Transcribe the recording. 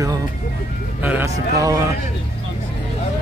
At Asapala.